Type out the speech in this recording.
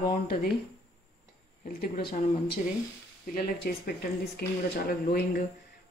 బాగుంటుంది, హెల్త్ కూడా చాలా మంచిది. పిల్లలకు చేసి పెట్టండి, స్కిన్ కూడా చాలా గ్లోయింగ్.